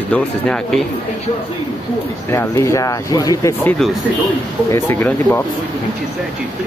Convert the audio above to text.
Doces, né? Aqui é ali já Gigi Tecidos, esse grande box.